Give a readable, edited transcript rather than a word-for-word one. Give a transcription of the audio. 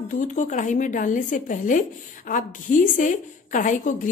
दूध को कढ़ाई में डालने से पहले आप घी से कढ़ाई को।